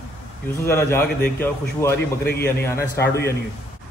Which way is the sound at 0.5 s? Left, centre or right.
Centre.